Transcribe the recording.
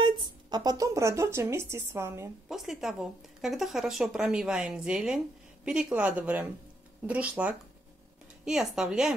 А потом продолжим вместе с вами. После того, когда хорошо промываем зелень, перекладываем друшлаг и оставляем.